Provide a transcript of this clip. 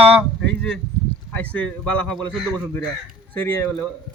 এই যে আইসে বালাফা বলে 14 বছর ধরে সেরিয়ে বলে।